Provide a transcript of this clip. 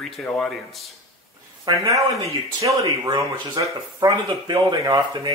Retail audience. I'm now in the utility room, which is at the front of the building off the main.